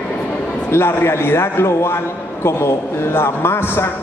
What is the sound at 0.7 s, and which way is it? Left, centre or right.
A man's voice, left.